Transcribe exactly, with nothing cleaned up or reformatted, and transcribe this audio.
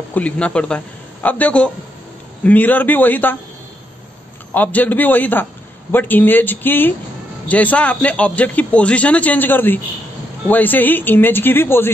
आपको लिखना पड़ता है। अब देखो, मिरर भी वही था, ऑब्जेक्ट भी वही था, बट इमेज की जैसा आपने ऑब्जेक्ट की पोजीशन चेंज कर दी, वैसे ही इमेज की भी पोजीशन।